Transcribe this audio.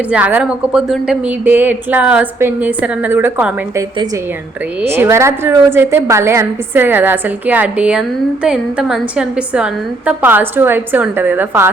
జాగారం ఒక్క పొద్దు ఉంటే మీ డే ఎట్లా స్పెండ్ చేస్తారన్నది కూడా కామెంట్ అయితే చేయండి. శివరాత్రి రోజు అయితే భలే అనిపిస్తుంది కదా అసలుకి. ఆ డే అంతా ఎంత మంచిగా అనిపిస్తుంది, అంత పాజిటివ్ వైబ్సే ఉంటుంది కదా.